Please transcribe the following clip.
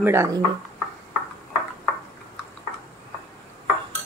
में डालेंगे।